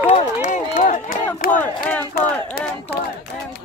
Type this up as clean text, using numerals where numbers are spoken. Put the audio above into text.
앵콜, 앵콜, 앵콜, 앵콜.